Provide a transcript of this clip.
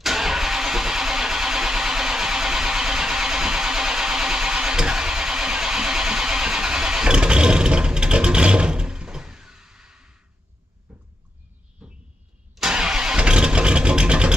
(no speech)